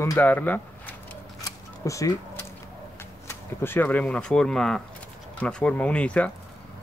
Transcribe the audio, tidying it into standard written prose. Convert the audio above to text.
Arrotondarla così, e così avremo una forma unita.